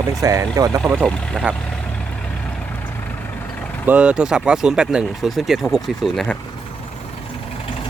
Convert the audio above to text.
กำแพงแสนจังหวัดนครปฐมนะครับ เบอร์โทรศัพท์ก็ 081 007 6640 นะฮะ